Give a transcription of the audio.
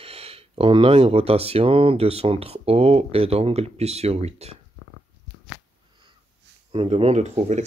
On a une rotation de centre O et d'angle pi sur 8. On nous demande de trouver.